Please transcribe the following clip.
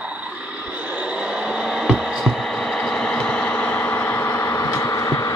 (no speech)